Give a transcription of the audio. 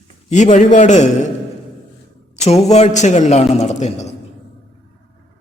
ഈ വഴിപാട് ചൊവ്വാഴ്ചകളിലാണ് നടത്തേണ്ടത്.